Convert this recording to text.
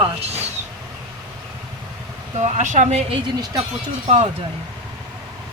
তো আসামে এই জিনিসটা প্রচুর পাওয়া যায়।